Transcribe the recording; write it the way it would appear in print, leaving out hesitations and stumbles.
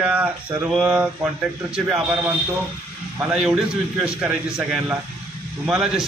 सर्व कॉन्ट्रॅक्टरचे बी आभार मानतो. मला एवढीच रिक्वेस्ट करायची सगळ्यांना, तुम्हाला जशी.